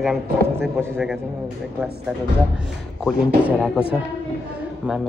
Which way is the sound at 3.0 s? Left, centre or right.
Centre.